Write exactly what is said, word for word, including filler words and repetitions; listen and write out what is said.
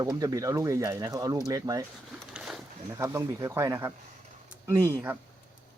ผมจะบิดเอาลูกใหญ่ๆนะครับ เอาลูกเล็กไว้ เห็นนะครับ ต้องบิดค่อยๆนะครับ นี่ครับ